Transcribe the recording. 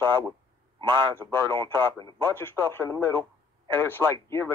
Side with mine's a bird on top and a bunch of stuff in the middle. And it's like giving.